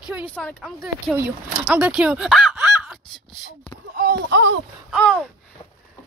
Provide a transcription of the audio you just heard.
Kill you, Sonic. I'm gonna kill you. I'm gonna kill you. Ah, ah! Oh, oh, oh.